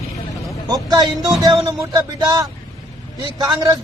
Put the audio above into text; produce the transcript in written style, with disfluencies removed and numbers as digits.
ఒక్క హిందూ దేవుని ముట్ట బిడ్డ ఈ కాంగ్రెస్.